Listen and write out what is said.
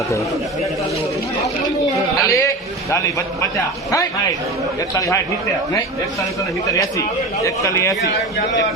40, 50, 60, 41, 60, 70, 41, 70, 80, 41, 80.